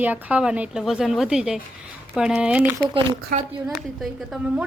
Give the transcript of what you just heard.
ખાવાના એટલે વજન વધી જાય. પણ એની છોકરીઓ ખાતી નથી, તો એ કે તમે.